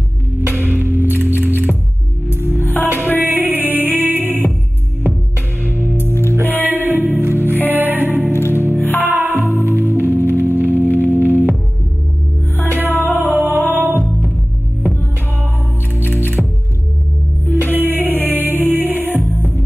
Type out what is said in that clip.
I breathe in and out. I own my heart. Me.